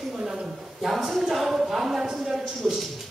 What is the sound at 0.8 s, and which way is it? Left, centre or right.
A woman's voice, centre.